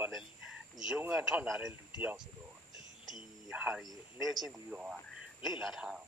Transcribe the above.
လည်းရုံးကထွက်လာတဲ့လူတယောက်ဆိုတော့ဒီဟာတွေအနေချင်းပြီးတော့လေ့လာထား။